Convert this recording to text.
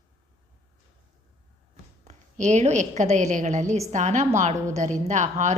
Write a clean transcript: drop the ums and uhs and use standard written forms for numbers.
7 ಎಕ್ಕದ ಎಲೆಗಳಲ್ಲಿ ಸ್ನಾನ ಮಾಡುವುದರಿಂದ.